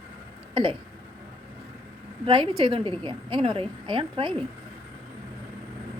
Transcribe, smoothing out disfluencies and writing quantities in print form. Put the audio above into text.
അല്ലേ? ഡ്രൈവ് ചെയ്തുകൊണ്ടിരിക്കുകയാണ്. എങ്ങനെ പറയും? I am driving.